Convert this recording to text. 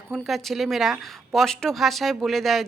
এখনকার ছেলেমেয়েরা স্পষ্ট ভাষায় বলে দেয়।